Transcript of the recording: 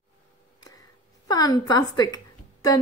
Ffantastig.